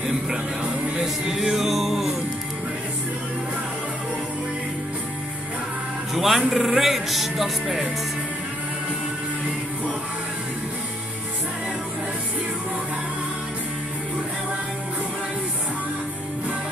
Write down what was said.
Sempre més lluny. Joan Reig dels Pets.